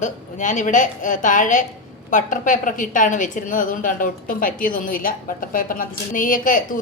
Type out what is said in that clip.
ഞാനിവിടെ താഴെ ബട്ടർ പേപ്പറൊക്കെ ഇട്ടാണ് വെച്ചിരുന്നത്. അതുകൊണ്ട് കണ്ടോ ഒട്ടും പറ്റിയതൊന്നുമില്ല. ബട്ടർ പേപ്പറിനകത്ത് നെയ്യൊക്കെ.